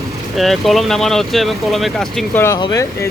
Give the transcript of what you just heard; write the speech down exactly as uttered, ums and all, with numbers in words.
কলম নামানো হচ্ছে এবং কলমে কাস্টিং করা হবে। এই।